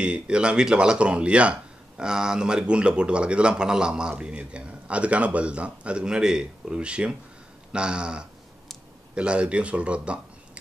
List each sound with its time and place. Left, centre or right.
0.0 s a man's voice: centre